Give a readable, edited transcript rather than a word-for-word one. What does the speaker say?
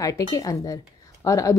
आटे के अंदर। और अभी।